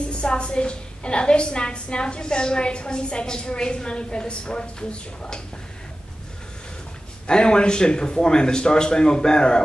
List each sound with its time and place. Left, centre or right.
0.1 s a woman's voice: left
7.2 s a woman's voice: left